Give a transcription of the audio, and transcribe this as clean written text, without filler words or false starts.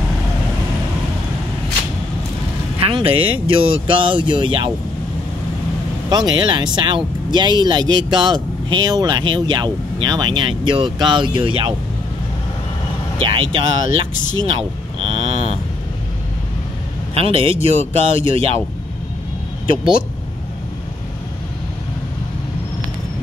Thắng đĩa vừa cơ vừa dầu, có nghĩa là sao? Dây là dây cơ, heo là heo dầu nha các bạn nha, vừa cơ vừa dầu, chạy cho lắc xí ngầu. Thắng đĩa vừa cơ vừa dầu, trục bút.